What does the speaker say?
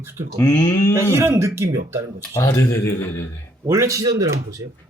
붙을 거예요. 그러니까 이런 느낌이 없다는 거죠. 아, 네네네네네. 원래 치던 대로 한번 보세요.